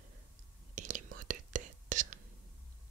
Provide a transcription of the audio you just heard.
Et les maux de tête.